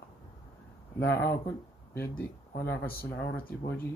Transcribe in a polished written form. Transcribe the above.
لا آكل بيدي ولا أغسل عورتي بوجهي.